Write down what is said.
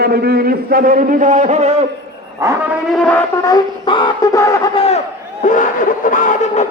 আগামী দিন ইসলামের বিজয় হবে, আগামী নির্বাচনে ইসলাম বিজয় হবে।